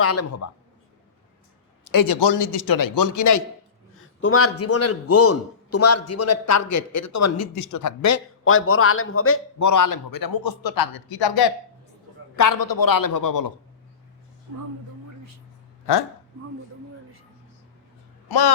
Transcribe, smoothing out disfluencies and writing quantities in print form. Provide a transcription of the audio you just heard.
আলেম হবা। এই যে গোল নির্দিষ্ট নাই, গোল কি নাই? তোমার জীবনের গোল, তোমার জীবনের টার্গেট, এটা তোমার নির্দিষ্ট থাকবে। ওই বড় আলেম হবে, বড় আলেম হবে, এটা মুখস্থ টার্গেট। কি টার্গেট? কার মতো বড় আলেম হবে বলো? হ্যাঁ।